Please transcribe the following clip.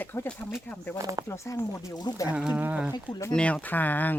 แต่เขาจะทำไม่ทำแต่ว่าเราสร้างโมเดลรูปแบบขึ้นให้คุณแล้วไง แนวทาง